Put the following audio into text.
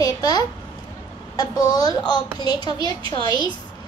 Paper, a bowl or plate of your choice.